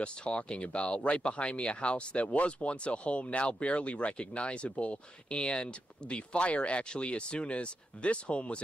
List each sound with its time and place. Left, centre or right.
0.0 s speech: left